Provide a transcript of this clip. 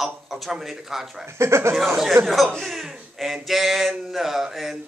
I'll terminate the contract. You know. And Dan and.